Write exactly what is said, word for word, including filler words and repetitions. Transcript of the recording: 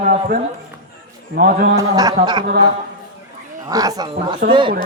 আসবেন। নজন আমার ছাত্ররা পরিশ্রম করে।